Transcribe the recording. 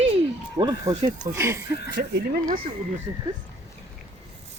Oğlum poşet poşet. Sen elime nasıl vuruyorsun kız?